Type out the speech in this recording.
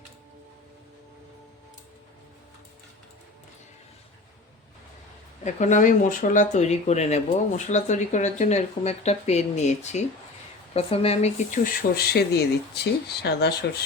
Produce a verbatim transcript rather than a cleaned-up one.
এখন আমি মশলা তৈরি করে নেব। মশলা তৈরি করার জন্য এরকম একটা পেন নিয়েছি। প্রথমে আমি কিছু সর্ষে দিয়ে দিচ্ছি, সাদা সর্ষে।